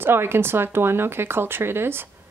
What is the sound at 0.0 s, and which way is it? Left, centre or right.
Speech, right.